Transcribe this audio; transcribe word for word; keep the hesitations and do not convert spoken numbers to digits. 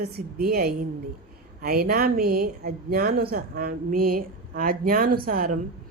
సిద్ధి అయింది. అయినా మీ అజ్ఞానుస మీ ఆజ్ఞానుసారం.